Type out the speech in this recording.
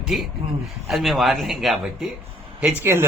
అది మేము వాడలేం కాబట్టి హెచ్కేఎల్.